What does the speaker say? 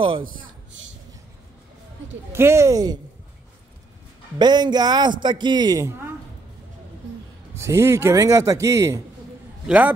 Que venga hasta aquí. Sí, que venga hasta aquí. La